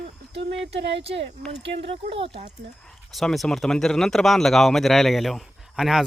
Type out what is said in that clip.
तुम्ही इथं राहायचे, मग केंद्र कुठं होतं आपलं? स्वामी समर्थ मंदिर नंतर बांधलं गावामध्ये राहायला गेल्यावर आणि हा.